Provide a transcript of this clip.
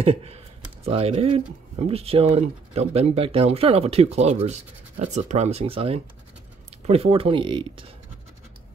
It's like, dude, I'm just chilling. Don't bend me back down. We're starting off with 2 clovers. That's a promising sign. 24, 28.